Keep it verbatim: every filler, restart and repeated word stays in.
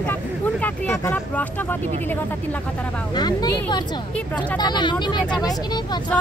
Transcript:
उनका क्रियाकलाप भ्रष्ट गतिविधिले गर्दा तिनलाई खतरा भयो। यी भ्रष्टाचारमा नडुबेका भए।